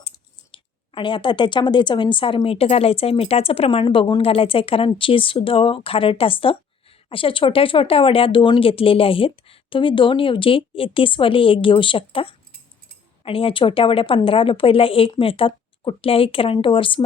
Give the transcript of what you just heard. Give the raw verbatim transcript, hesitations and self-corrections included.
आणि आता त्याच्यामध्ये चवीनुसार मीठ घालायचं आहे. मिठाचं प्रमाण बघून घालायचं आहे, कारण चीजसुद्धा खारट असतं. अशा छोट्या छोट्या वड्या दोन घेतलेल्या आहेत. तुम्ही दोन ऐवजी तीसवाली एक घेऊ शकता. आणि या छोट्या वड्या पंधरा रुपयाला एक मिळतात कुठल्याही किराणा स्टोअर्स.